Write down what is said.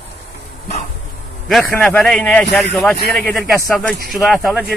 40 nəfərə inəyə şərik olar ki, yerə gedir qəssabdan 2 kilo ət alır, deyir.